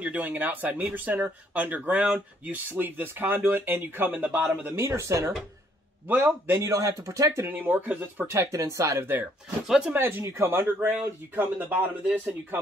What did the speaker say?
You're doing an outside meter center, underground, you sleeve this conduit, and you come in the bottom of the meter center. Well, then you don't have to protect it anymore because it's protected inside of there. So let's imagine you come underground, you come in the bottom of this, and you come